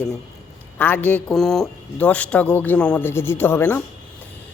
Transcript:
আগে কোনো 10 টাকা অগ্রিম আমাদেরকে দিতে হবে না।